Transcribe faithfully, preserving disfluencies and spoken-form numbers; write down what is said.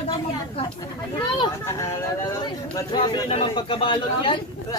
Grabe naman pagkabalot yan.